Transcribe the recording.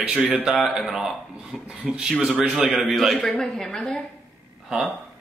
Make sure you hit that, and then I'll. She was originally going to be like. Did you bring my camera there? Huh?